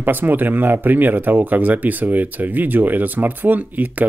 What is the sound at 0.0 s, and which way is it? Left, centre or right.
Speech, right.